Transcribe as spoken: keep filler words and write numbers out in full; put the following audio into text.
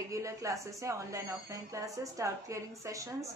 Regular classes है, online offline classes, doubt clearing sessions.